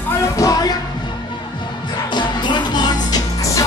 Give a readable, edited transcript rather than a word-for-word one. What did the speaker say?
Are you quiet? Good man.